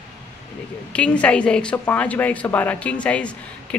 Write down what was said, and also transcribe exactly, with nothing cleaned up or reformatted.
देखिए king size है, एक सौ पाँच बाई एक सौ बारह किंग साइज़ की।